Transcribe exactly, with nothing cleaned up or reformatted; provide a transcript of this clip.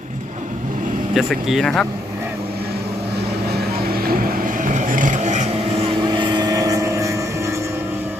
เจ็ตสกีนะครับ